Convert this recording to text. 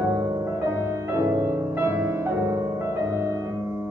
(no speech)